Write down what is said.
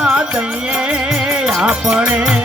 દઈએ આપણે.